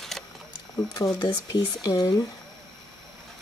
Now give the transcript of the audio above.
Fold this piece in.